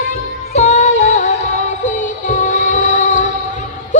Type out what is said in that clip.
Solo.